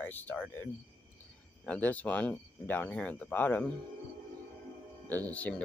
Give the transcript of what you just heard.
I started. Now this one down here at the bottom doesn't seem to